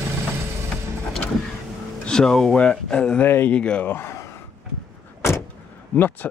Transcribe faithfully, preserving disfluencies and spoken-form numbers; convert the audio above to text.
So uh, there you go. Not